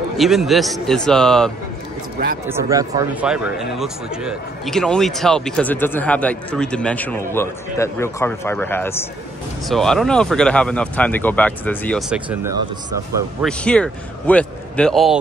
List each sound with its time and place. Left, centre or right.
0.2 s speech: centre
2.4 s speech: centre